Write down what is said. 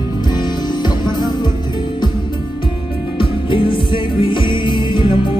Sto parlando a te, che insegui l'amore.